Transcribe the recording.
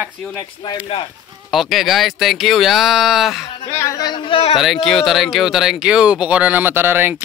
See you next time dah. Oke guys, thank you ya. Thank you, thank you, thank you. Pokoknya nama tara.